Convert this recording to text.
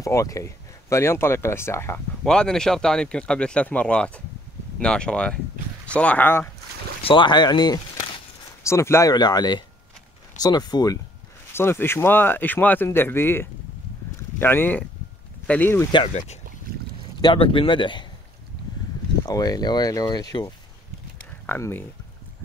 Okay، فلينطلق إلى الساحة. وهذا نشرته أنا يمكن قبل 3 مرات ناشره. صراحة يعني صنف لا يعلى عليه، صنف full، صنف إيش ما تمدح به يعني قليل ويتعبك، يتعبك بالمدح. اويلي اويلي اويلي، شوف عمي.